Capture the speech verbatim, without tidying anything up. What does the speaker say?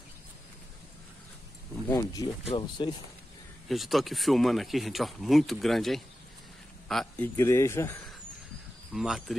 Um bom dia pra vocês. Gente, eu tô aqui filmando aqui, gente, ó, muito grande, hein? A Igreja Matriz.